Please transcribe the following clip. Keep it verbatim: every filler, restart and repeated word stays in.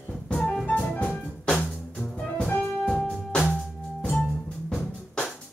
(no speech)